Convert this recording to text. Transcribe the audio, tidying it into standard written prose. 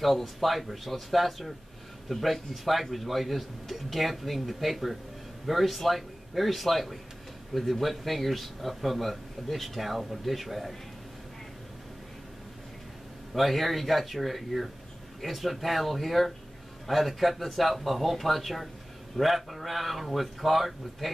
All those fibers, so it's faster to break these fibers by just dampening the paper very slightly, very slightly, with the wet fingers from a dish towel or dish rag. Right here you got your instrument panel here. I had to cut this out with my hole puncher, wrap it around with card, with paper.